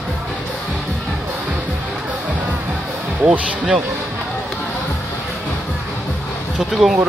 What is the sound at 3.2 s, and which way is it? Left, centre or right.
Speech, centre.